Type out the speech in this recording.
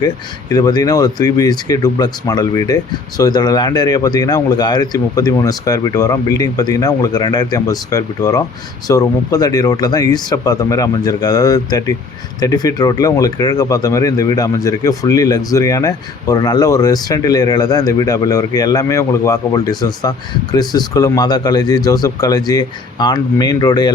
இது பார்த்திங்கன்னா ஒரு 3 BHK duplex model வீடு. ஸோ இதோட லேண்ட் ஏரியா பார்த்தீங்கன்னா உங்களுக்கு 1033 ஸ்கொயர் ஃபீட் வரும். பில்டிங் பார்த்தீங்கன்னா உங்களுக்கு 2050 ஸ்கொயர் ஃபீட் வரும். ஸோ ஒரு 30 அடி ரோட்டில் தான் ஈஸ்ட்டை பார்த்த மாதிரி அமைஞ்சிருக்கு. அதாவது 30 ஃபீட் ரோட்டில் உங்களுக்கு கிழக்கு பார்த்த மாதிரி இந்த வீடு அமைஞ்சிருக்கு. ஃபுல்லி லக்ஸுரியான ஒரு நல்ல ஒரு ரெசிடென்டல் ஏரியாவில் தான் இந்த வீடு அவைலபிள் இருக்குது. எல்லாமே உங்களுக்கு வாக்கபிள் டிஸ்டன்ஸ் தான். Christ school, Matha college, Joseph college, on main road.